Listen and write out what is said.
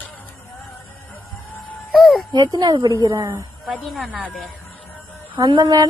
எத்தனாவது படிக்கிற? 11வது. அந்த மேடம்.